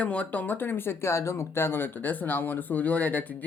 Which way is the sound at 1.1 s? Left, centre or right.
Left.